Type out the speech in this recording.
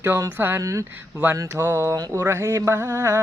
จอมฝันวันทองอุไรบ้า